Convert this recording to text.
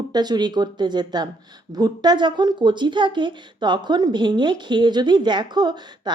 ভুট্টা চুরি করতে যেতাম। ভুট্টা যখন কচি থাকে তখন ভেঙে খেয়ে যদি দেখো।